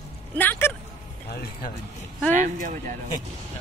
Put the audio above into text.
ना कर। सैम क्या बचा रहा हूँ।